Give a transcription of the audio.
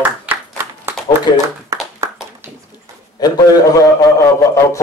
Okay. Anybody have a